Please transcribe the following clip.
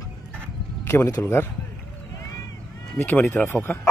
Qué bonito lugar. Mira qué bonita la foca.